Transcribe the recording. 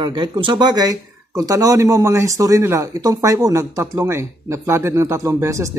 Guide. Kung sa bagay, kung tanaw nimo mga history nila, itong 5-0 nagtatlo nga eh. Nag-flooded ng tatlong beses.